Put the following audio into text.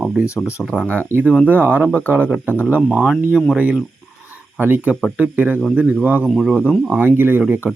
அப்படின்னு சொல்லிட்டு சொல்கிறாங்க. இது வந்து ஆரம்ப காலகட்டங்களில் மானிய முறையில் அளிக்கப்பட்டு பிறகு வந்து நிர்வாகம் முழுவதும் ஆங்கிலேயருடைய.